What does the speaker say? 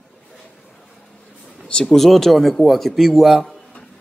Siku zote wamekuwa wakipigwa.